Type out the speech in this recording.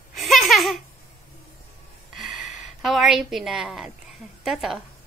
How are you, Peanut? Toto.